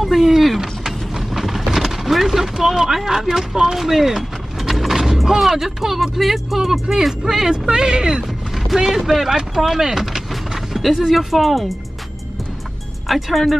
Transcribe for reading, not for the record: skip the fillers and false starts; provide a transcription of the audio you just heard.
Babe. Where's your phone? I have your phone, babe. Hold on, just pull over, please. Pull over, please, please, please. Please, babe, I promise. This is your phone. I turned it.